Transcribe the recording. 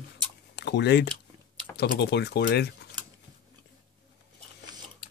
Kool-Aid. Tropical Punch Kool-Aid.